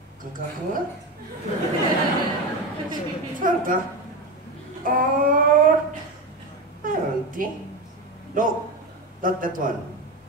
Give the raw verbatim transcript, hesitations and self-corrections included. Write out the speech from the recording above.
Coca-Cola? Fanta? Or Auntie? No, not that one.